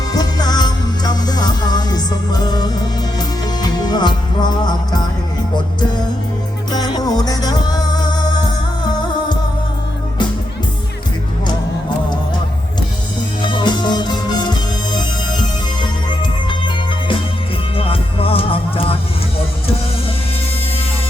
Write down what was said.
ทุกนามจำได้เสมอ ถึงหากพรากใจอดเจอ แต่หูในเด้อ คิดฮอด ทุกคน ถึงงานพรากใจอดเจอ